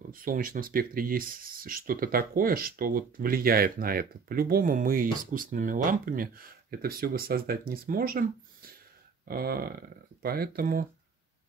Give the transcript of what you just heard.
В солнечном спектре есть что-то такое, что вот влияет на это. По-любому мы искусственными лампами это все воссоздать не сможем. Поэтому.